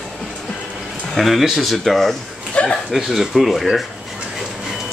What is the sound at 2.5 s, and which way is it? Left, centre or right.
Speech, left.